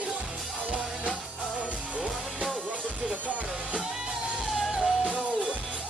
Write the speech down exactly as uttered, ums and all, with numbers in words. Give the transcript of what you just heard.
I wanna know, I wanna know. Welcome to the party. I wanna know.